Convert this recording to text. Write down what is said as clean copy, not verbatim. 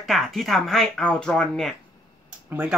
กาศที่ทำให้อัลตรอนเนี่ย เหมือนกับ